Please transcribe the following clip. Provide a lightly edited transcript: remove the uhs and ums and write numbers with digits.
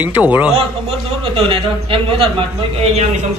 Chính chủ rồi. Thôi, không bớt rút từ từ này thôi. Em nói thật mà với anh em thì không.